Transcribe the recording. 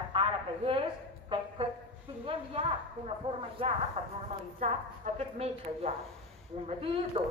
Ara que hi és, que tinguem ja una forma ja per normalitzar aquest metge ja. Un matí, dos.